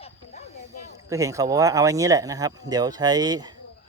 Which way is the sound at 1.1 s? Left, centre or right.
Centre.